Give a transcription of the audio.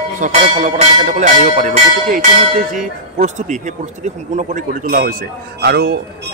চৰকাৰৰ ফালৰ পৰা তেখেতসকলে আহিব পাৰিব। গতিকে ইতিমধ্যে যি প্ৰস্তুতি, সেই প্ৰস্তুতি সম্পূৰ্ণ কৰি গঢ়ি তোলা হৈছে আৰু।